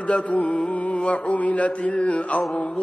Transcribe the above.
وحملت الأرض.